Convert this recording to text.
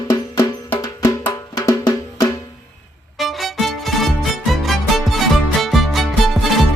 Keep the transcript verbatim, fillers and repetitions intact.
(no speech)